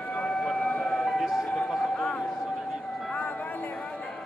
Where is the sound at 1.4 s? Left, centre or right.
Centre.